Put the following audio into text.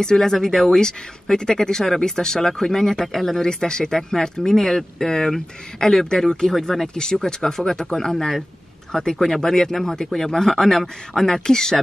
Készül ez a videó is, hogy titeket is arra biztassalak, hogy menjetek, ellenőriztessétek, mert minél előbb derül ki, hogy van egy kis lyukacska a fogatokon, annál hatékonyabban, illetve nem hatékonyabban, hanem annál kisebb.